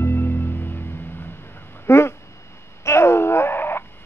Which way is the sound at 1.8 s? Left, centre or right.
Left.